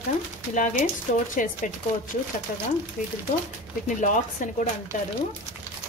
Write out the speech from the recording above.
ఇలాగే స్టోర్ చేసి పెట్టుకోవచ్చు చక్కగా. వీటిని లాక్స్ అని కూడా అంటారు.